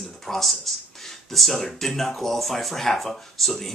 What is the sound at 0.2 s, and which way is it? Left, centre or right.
Speech, centre.